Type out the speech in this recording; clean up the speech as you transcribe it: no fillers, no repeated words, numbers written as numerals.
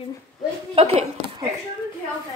Okay.